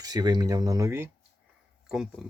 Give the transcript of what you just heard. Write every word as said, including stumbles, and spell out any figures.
Всі виміняв на нові. Комп...